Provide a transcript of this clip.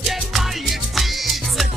(no speech)